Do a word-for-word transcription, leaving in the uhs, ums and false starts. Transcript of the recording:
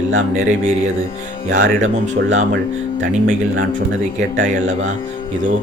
எல்லாம் நிறைவேறியது. யாரிடமும் சொல்லாமல் தனிமையில் நான் சொன்னதை கேட்டாய் அல்லவா? இதோ.